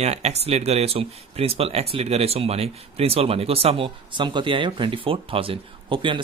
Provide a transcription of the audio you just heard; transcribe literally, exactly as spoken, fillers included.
यहाँ x late गरेको छौँ principal x late गरेको छौँ भने प्रिन्सिपल भनेको सम हो सम कति आयो twenty four thousand hope you.